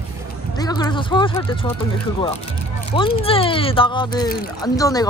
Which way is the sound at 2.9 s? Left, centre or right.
Centre.